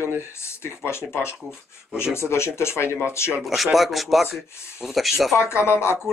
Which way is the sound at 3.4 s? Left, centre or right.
Centre.